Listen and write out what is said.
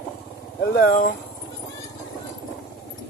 Hello.